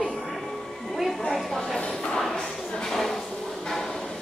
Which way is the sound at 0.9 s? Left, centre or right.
Centre.